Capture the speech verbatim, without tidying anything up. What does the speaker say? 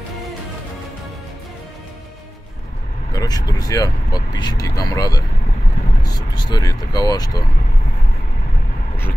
Короче, друзья, подписчики, комрады, суть истории такова, что уже